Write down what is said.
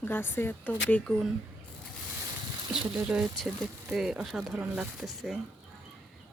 গাছে এত বেগুন আসলে রয়েছে, দেখতে অসাধারণ লাগতেছে।